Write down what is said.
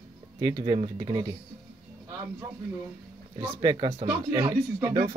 Treat them with dignity. I'm dropping, oh. Respect customer. And don't.